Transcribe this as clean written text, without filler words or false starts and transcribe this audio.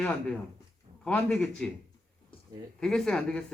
안 돼요? 더 안 되겠지? 예. 되겠어요, 안 되겠어요?